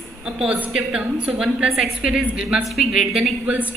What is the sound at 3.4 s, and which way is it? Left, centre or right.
Speech, right.